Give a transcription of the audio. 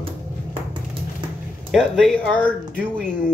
Yeah, they are doing